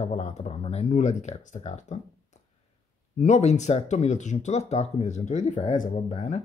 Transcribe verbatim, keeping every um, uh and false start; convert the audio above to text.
Cavolata, però non è nulla di che questa carta. nove insetto, milleottocento d'attacco, milleseicento di difesa, va bene.